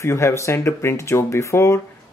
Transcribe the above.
You have sent a print job before.